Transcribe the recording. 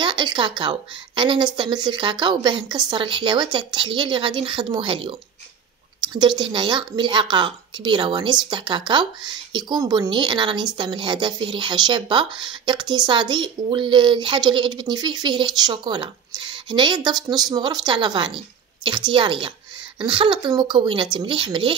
الكاكاو. أنا هنا استعملت الكاكاو باه نكسر الحلاوة تاع التحلية اللي غادي نخدموها اليوم. درت هنايا ملعقة كبيرة ونصف تاع كاكاو يكون بني، أنا راني نستعمل هذا، فيه ريحه شابه اقتصادي، والحاجة اللي عجبتني فيه ريحه الشوكولا. هنايا ضفت نص مغرف تاع la vanille اختيارية. نخلط المكونات مليح مليح.